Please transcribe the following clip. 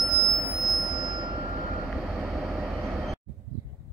(no speech)